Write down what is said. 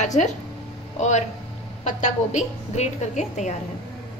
गाजर और पत्ता गोभी ग्रेट करके तैयार है।